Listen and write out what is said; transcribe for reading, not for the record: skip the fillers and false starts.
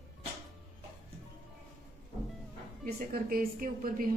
ऐसे करके इसके ऊपर भी।